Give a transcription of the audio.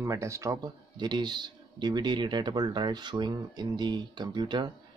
In my desktop, there is DVD rewritable drive showing in the computer.